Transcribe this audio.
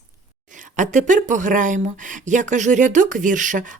А тепер пограємо. Я кажу рядок вірша,